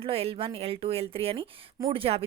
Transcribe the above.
L1, L2, L3 అని మూడు జాబితాలు.